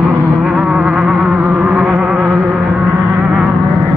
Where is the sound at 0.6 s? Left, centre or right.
Centre.